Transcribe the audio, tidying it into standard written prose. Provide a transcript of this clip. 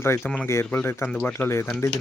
అయితే మనకి air filter అయితే అందుబాటులో లేదండి. ఇది.